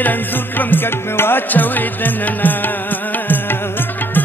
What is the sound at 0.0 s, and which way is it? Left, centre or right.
Music, left.